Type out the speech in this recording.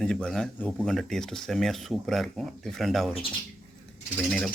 செஞ்சு பாருங்கள். இந்த உப்பு கண்ட டேஸ்ட்டு செம்மையாக சூப்பராக இருக்கும், டிஃப்ரெண்ட்டாகவும் இருக்கும். இப்போ எண்ணெயில்.